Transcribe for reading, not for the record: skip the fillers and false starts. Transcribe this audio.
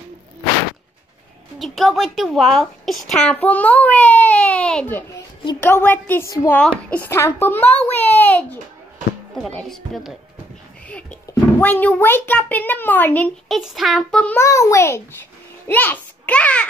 You go with the wall, it's time for marriage. You go at this wall, it's time for marriage. Look at that, I just built it. When you wake up in the morning, it's time for marriage. Let's go!